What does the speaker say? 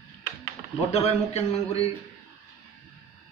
Bordabai Mukyang Manguri.